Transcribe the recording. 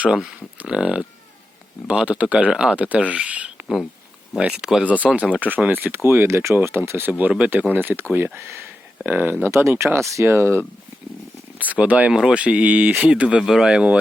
Що багато хто каже, а, так це ж, ну, має слідкувати за сонцем, а чого ж воно не слідкує, для чого ж там це все було робити, як воно не слідкує. На даний час я складаємо гроші і вибираємо.